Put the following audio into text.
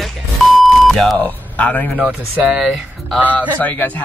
Okay. Yo, I don't even know what to say. I'm sorry you guys